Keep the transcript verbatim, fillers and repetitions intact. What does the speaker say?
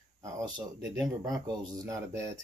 I also, the Denver Broncos is not a bad team.